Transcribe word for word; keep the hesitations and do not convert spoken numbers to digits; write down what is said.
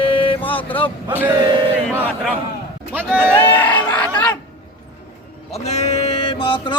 Mataram. Vande Mataram. Vande Mataram. Vande Mataram.